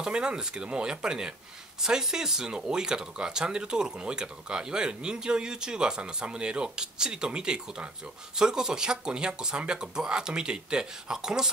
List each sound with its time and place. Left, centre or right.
0.0 s speech: centre